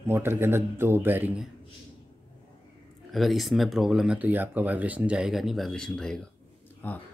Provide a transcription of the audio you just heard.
Motor के अंदर दो बैरिंग है, अगर इसमें प्रॉब्लम है तो ये आपका वाइब्रेशन जाएगा नहीं, वाइब्रेशन रहेगा। हाँ।